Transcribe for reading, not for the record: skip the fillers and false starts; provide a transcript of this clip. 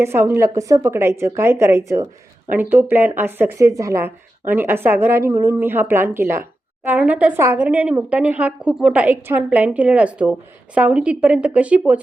सावनीला कसं पकडायचं, काय करायचं, आणि तो प्लॅन आज सक्सेस झाला आणि आज सागराने मिळून मी हा प्लॅन केला. कारण आता सागरने आणि मुक्ताने हा खूप मोठा एक छान प्लॅन केलेला असतो. सावनी तिथपर्यंत कशी पोच.